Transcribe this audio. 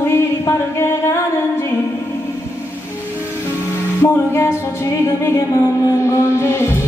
이리 빠르게 가는지 모르겠어. 지금 이게 맞는 건지.